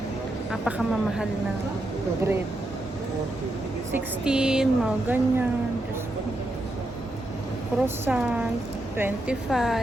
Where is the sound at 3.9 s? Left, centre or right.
Centre.